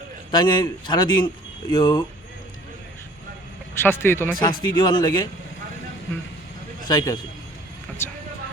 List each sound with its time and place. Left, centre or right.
0.3 s a man's voice: centre
3.8 s a man's voice: centre
6.8 s speech: centre
8.0 s vehicle: centre